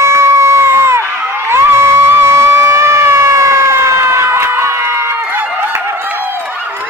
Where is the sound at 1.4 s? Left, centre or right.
Right.